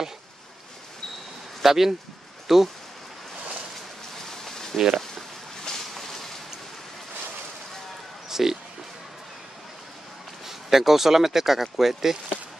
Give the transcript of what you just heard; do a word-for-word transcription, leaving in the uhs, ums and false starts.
¿Está bien? ¿Tú? Mira. Sí. Tengo solamente cacacuete.